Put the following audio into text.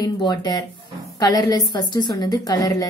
In water, colourless. First சொன்னது colourless.